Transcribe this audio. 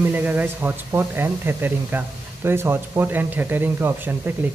मिलेगा guys hotspot and tethering का। तो इस hotspot and tethering के ऑप्शन पे क्लिक।